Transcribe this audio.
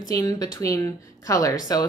Between colors. So